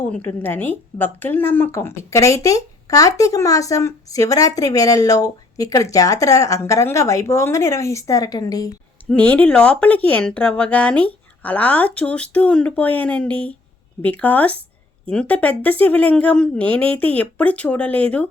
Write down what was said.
ఉంటుందని భక్తుల నమ్మకం. ఇక్కడైతే కార్తీక మాసం శివరాత్రి వేళల్లో ఇక్కడ జాతర అంగరంగ వైభవంగా నిర్వహిస్తారటండి. నేను లోపలికి ఎంటర్ అవ్వగానే అలా చూస్తూ ఉండిపోయానండి. Because ఇంత పెద్ద శివలింగం నేనైతే ఎప్పుడు చూడలేదు.